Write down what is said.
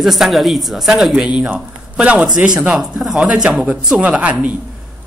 这三个例子啊，三个原因哦，会让我直接想到他好像在讲某个重要的案例。